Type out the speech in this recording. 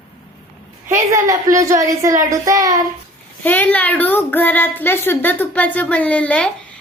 हे झालं आपलं ज्वारीचे लाडू तयार. हे लाडू घरातले शुद्ध तुपाचे बनलेले आहे.